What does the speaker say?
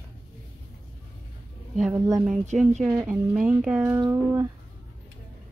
You have a lemon ginger and mango.